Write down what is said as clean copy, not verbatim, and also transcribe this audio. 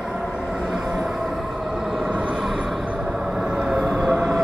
(no speech)